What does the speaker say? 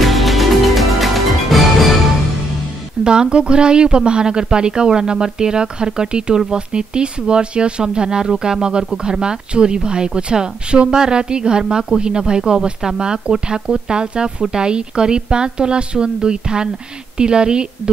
दाङको घोराही उपमहानगरपालिका vada number 13 खरकटी toll बस्ने 30 वर्षीय सम्झना रोका मगरको घरमा चोरी भएको छ। सोमबार राति घरमा कोही नभएको अवस्थामा कोठाको तालचा फुटाई करिब 5 तोला सुन, 2 थान तिलरी,